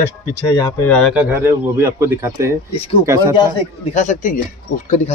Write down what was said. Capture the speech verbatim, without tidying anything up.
Just पीछे यहाँ पे राजा का घर है, वो भी आपको दिखाते हैं। इसके ऊपर क्या कैसा था? से दिखा सकते हैं क्या? उसका दिखा।